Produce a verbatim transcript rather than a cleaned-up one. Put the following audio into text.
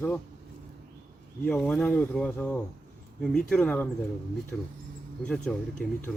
이 원안으로 들어와서 이 밑으로 나갑니다, 여러분. 밑으로 보셨죠? 이렇게 밑으로.